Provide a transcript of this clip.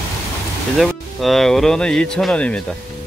이제 우로는 2,000원입니다.